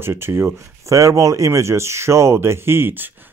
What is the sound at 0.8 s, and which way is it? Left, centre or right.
Speech, right.